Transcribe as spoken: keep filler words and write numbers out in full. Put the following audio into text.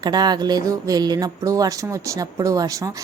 ఎక్కడ ఆగలేదు. వెళ్ళినప్పుడు వర్షం, వచ్చినప్పుడు వర్షం.